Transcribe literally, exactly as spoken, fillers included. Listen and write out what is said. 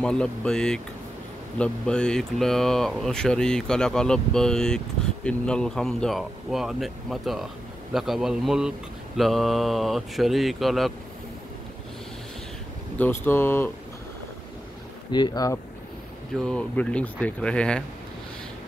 लब्बैक लब्बैक ला शरीक लक लब्बैक इन्नल हम्दा व निअमता लक वल मुल्क ला शरीक लक। दोस्तों, ये आप जो बिल्डिंग्स देख रहे हैं।